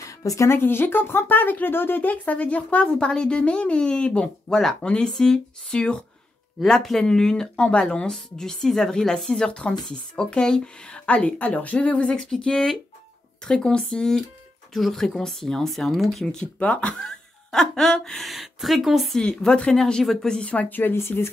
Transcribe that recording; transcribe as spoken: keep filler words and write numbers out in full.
Parce qu'il y en a qui disent, je comprends pas avec le dos de deck, ça veut dire quoi? Vous parlez de mai, mais bon, voilà, on est ici sur la pleine lune en balance du six avril à six heures trente-six, ok? Allez, alors, je vais vous expliquer très concis, toujours très concis, hein, c'est un mot qui ne me quitte pas. Très concis, votre énergie, votre position actuelle ici, les